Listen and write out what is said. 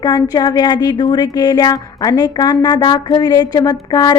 अनेकांच्या व्याधी दूर केल्या, अनेकांना दाखविले चमत्कार.